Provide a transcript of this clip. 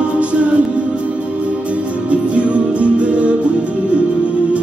Tell you if you'll be there with me.